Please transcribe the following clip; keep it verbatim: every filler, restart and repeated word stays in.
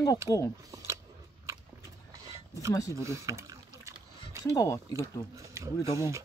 싱겁고 무슨 맛인지 모르겠어. 싱거워 이것도. 우리 너무.